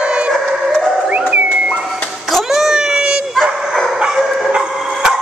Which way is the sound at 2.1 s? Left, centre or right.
Centre.